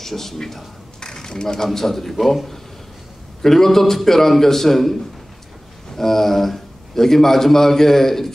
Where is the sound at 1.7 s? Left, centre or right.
Centre.